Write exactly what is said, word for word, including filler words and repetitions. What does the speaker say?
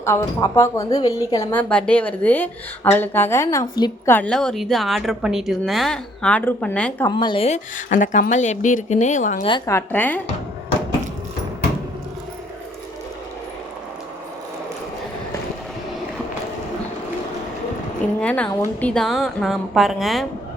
அவள் பாப்பாவுக்கு வந்து வெள்ளிக்கிழமை பர்த்டே வருது. அவளுக்காக நான் ஃப்ளிப்கார்ட்டில் ஒரு இது ஆர்ட்ரு பண்ணிகிட்டு இருந்தேன். ஆர்ட்ரு பண்ணேன் கம்மல். அந்த கம்மல் எப்படி இருக்குன்னு வாங்க காட்டுறேன். இருங்க, நான் ஒண்டி தான், நான் பாருங்கள்.